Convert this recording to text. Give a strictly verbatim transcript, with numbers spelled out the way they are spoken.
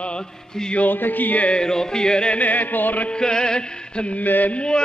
Yo te quiero, quiéreme porque me muero.